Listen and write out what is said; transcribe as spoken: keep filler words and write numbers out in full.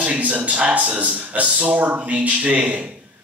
Duties and taxes a swording each day.